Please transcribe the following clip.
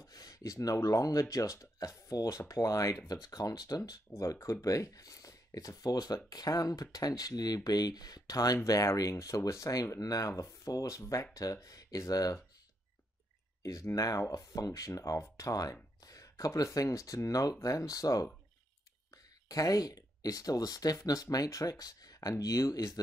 is no longer just a force applied that's constant, although it could be. It's a force that can potentially be time varying. So we're saying that now the force vector is now a function of time. A couple of things to note then. So K is still the stiffness matrix and U is the